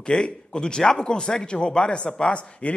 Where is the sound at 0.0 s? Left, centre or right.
Left.